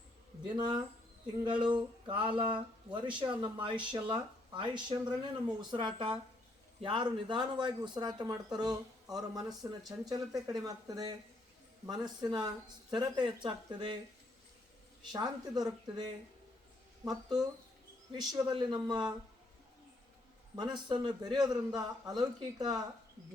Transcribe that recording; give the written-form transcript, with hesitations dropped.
ದಿನ, ತಿಂಗಳು, ಕಾಲ, ವರ್ಷ ನಮ್ಮ ಆಯುಷ್ಯ ಅಲ್ಲ. ಆಯುಷ್ಯ ಅಂದ್ರೇ ನಮ್ಮ ಉಸಿರಾಟ. ಯಾರು ನಿಧಾನವಾಗಿ ಉಸಿರಾಟ ಮಾಡ್ತಾರೋ ಅವರ ಮನಸ್ಸಿನ ಚಂಚಲತೆ ಕಡಿಮೆ ಆಗ್ತದೆ, ಮನಸ್ಸಿನ ಸ್ಥಿರತೆ ಹೆಚ್ಚಾಗ್ತದೆ, ಶಾಂತಿ ದೊರಕ್ತದೆ. ಮತ್ತು ವಿಶ್ವದಲ್ಲಿ ನಮ್ಮ ಮನಸ್ಸನ್ನು ಬೆರೆಯೋದ್ರಿಂದ ಅಲೌಕಿಕ.